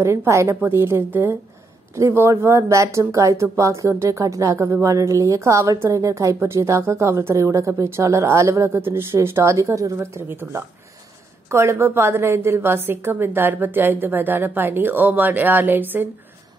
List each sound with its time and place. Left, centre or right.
0.0 s a woman's voice: right